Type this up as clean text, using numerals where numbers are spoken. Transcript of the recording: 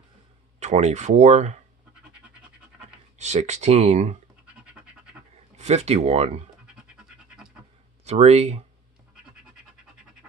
24, 16, 51, 3,